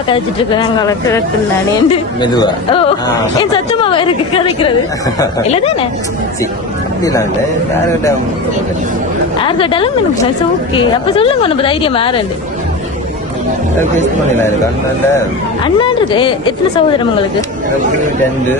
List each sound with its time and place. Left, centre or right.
0.1 s a woman's voice: centre
7.0 s speech: centre
9.4 s a woman's voice: centre
15.6 s speech: centre